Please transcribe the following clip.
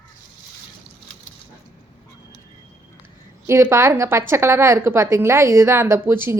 இது பாருங்கள், பச்சை கலராக இருக்குது பார்த்தீங்களா? இதுதான் அந்த பூச்சிங்க.